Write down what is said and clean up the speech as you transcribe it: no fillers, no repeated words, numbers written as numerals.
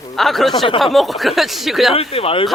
아, 그렇지. 밥 먹고 그렇지. 그냥. 그럴 때 말고.